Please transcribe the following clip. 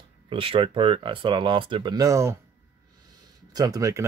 For the strike part, I thought I lost it, but no. Time to make an